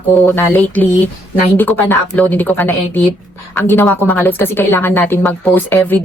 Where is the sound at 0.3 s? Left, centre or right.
Centre.